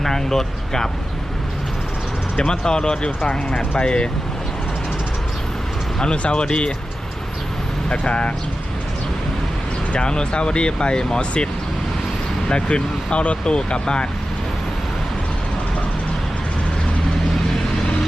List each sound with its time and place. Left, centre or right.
0.0 s speech: centre
2.3 s speech: centre
6.0 s speech: left
7.9 s speech: left
9.9 s speech: left
12.5 s speech: left